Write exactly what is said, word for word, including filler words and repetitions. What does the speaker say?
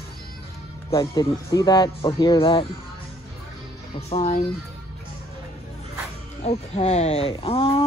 You guys didn't see that or hear that. We're fine. Okay. Um.